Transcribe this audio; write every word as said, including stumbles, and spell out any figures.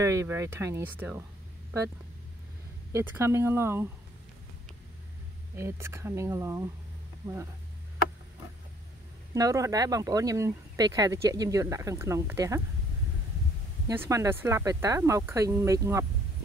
Very, very tiny still, but it's coming along. It's coming along. នៅរស់ដែរបងប្អូនខ្ញុំពេលខែត្រជាក់ខ្ញុំយកដាក់ខាងក្នុងផ្ទះខ្ញុំស្មានតែស្លាប់ឯតើមកឃើញមែកងាប់។